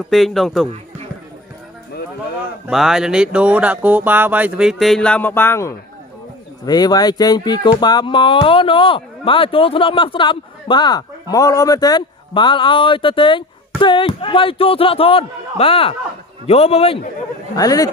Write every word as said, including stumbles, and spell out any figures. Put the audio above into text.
ទាញដងទុង បាទ ឥឡូវនេះដូរដាក់គោបាវាយស្វីទាញឡើងមកបាំង ស្វីវាយចេញពីគោបាមកណូ បាទ ចូលថ្នាក់មកស្ដាំ បាទ មកល្អមែនទែន បាល់ឲ្យទៅទាញ ទាញវាយចូលថ្នាក់ថន បាទ យកមកវិញ ឥឡូវនេះ។